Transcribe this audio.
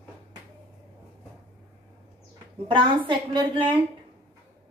Branch saccular gland.